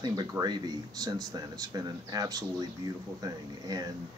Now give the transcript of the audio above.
But gravy since then. It's been an absolutely beautiful thing. And